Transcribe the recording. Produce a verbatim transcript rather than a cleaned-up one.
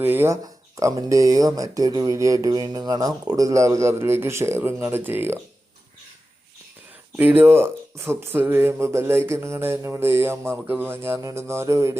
ചെയ്യുക, കമൻറ്റ് ചെയ്യുക. മറ്റൊരു വീഡിയോ ആയിട്ട് വീണ്ടും കാണാം. കൂടുതൽ ആൾക്കാരിലേക്ക് ഷെയറും കൂടെ ചെയ്യുക. വീഡിയോ സബ്സ്ക്രൈബ് ചെയ്യുമ്പോൾ ബെല്ലൈക്കനും കൂടെ എനേബിൾ ചെയ്യാൻ മറക്കരുത്. ഞാനിടുന്ന ഓരോ വീഡിയോ.